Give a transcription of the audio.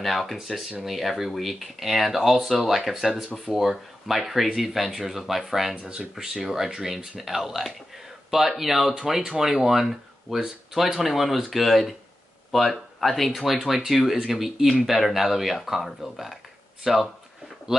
Now consistently every week, and also, like I've said this before, my crazy adventures with my friends as we pursue our dreams in LA. But you know, 2021 was good, but I think 2022 is gonna be even better now that we have Connerville back. So